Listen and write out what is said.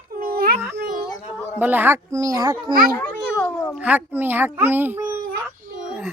বলে হাকমি হাকমি হাকমি হাকমি।